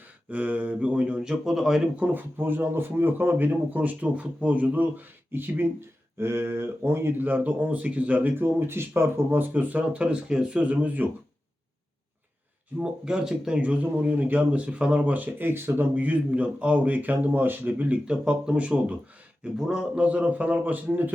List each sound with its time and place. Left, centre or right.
0.3 s speech: right; by 1.8 s centre
2.0 s speech: right
9.5 s speech: right
12.8 s speech: centre
13.6 s speech: right
19.5 s speech: centre
20.0 s speech: right